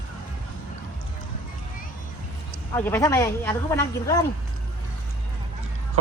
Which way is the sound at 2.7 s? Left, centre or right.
Centre.